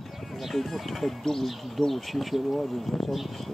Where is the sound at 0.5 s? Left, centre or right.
Centre.